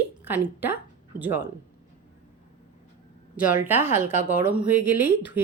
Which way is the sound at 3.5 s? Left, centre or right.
Centre.